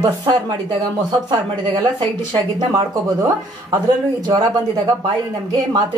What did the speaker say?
ಬಸ್ಸಾರು ಮಾಡಿದಾಗ, ಮೊಸರು ಸಾರು ಮಾಡಿದಾಗೆಲ್ಲ ಸೈಡ್ ಡಿಶ್ ಆಗಿದ್ದನ್ನ ಮಾಡ್ಕೋಬೋದು. ಅದರಲ್ಲೂ ಈ ಜ್ವರ ಬಂದಿದ್ದಾಗ ಬಾಯಿ ನಮಗೆ ಮಾತ್ರೆ.